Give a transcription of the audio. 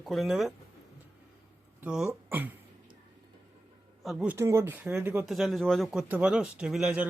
করে নেবে। তো আর boosting board ready করতে চাইলে যোগাযোগ করতে পারো। স্টেবিলাইজার।